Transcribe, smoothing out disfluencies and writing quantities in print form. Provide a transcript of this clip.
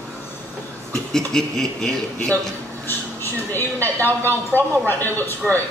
So, shoot, even that doggone promo right there looks great.